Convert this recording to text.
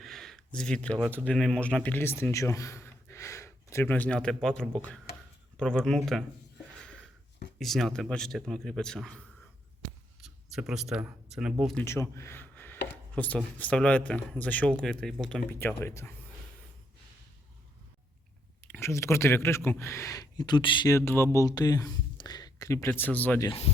Звідти, але туди не можна підлізти нічого. Потрібно зняти патрубок, провернути і зняти. Бачите, як воно кріпиться. Це просте, це не болт, нічого. Просто вставляєте, защолкуєте і болтом підтягуєте. Що, відкрутив я кришку, і тут ще два болти кріпляться ззаді.